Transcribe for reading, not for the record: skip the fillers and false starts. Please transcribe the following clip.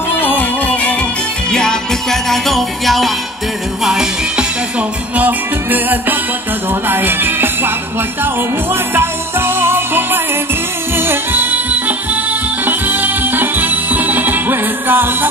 อยากเป็นแฟนนงยาวเดินไวจะส่งน้องถึงเรือนก็จะโดนไล่หวังว่าเจ้าหัวใจน้องคงไม่มี เวรกรรม